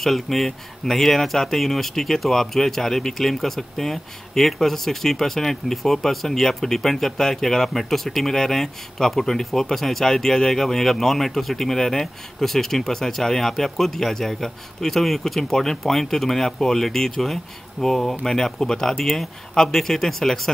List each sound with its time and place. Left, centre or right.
0.0 s speech: centre